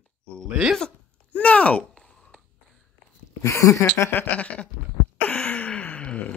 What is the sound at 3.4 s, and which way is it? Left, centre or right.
Speech, left.